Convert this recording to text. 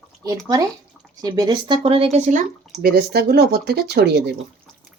এরপরে সে বেরেস্তা করে রেখেছিলাম, বেরেস্তাগুলো ওপর থেকে ছড়িয়ে দেব।